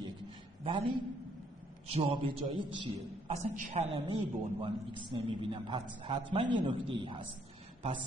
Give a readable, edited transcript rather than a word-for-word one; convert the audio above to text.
1. ولی جابجایی چیه؟ اصلا کلمه ای به عنوان x نمی‌بینم، پس حتما یه نکته ای هست. پس.